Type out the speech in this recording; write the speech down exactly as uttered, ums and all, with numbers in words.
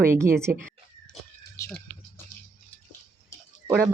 হয়ে গিয়েছে। ওরা।